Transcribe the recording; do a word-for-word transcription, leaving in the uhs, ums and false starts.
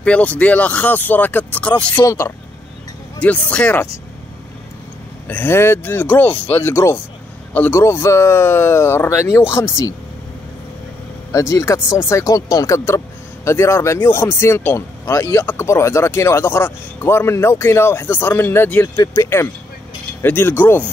Pilote ديالها خاص، راه كتقرا في ال centre ديال الصخيرات. هاد ال Groove هاد ال Groove هاد ال Groove أربعمية وخمسين، هادي أربعمية وخمسين طون كتضرب، هادي راه أربعمية وخمسين طون، راه هي أكبر وحده. راه كاينه واحدة أخرى كبار منها وكاينه واحدة صغر منها ديال PPM. هادي ال Groove.